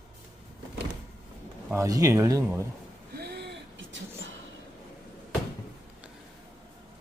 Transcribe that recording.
아, 이게 열리는 거예요? 미쳤다.